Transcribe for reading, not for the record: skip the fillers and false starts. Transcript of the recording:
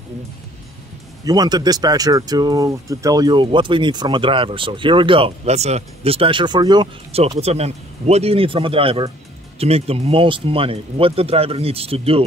You want the dispatcher to tell you what we need from a driver. So here we go. That's a dispatcher for you. So what's up, man? What do you need from a driver to make the most money? What the driver needs to do?